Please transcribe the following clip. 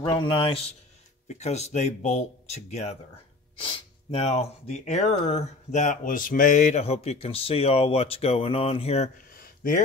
Real nice because they bolt together. Now, the error that was made, I hope you can see all what's going on here. The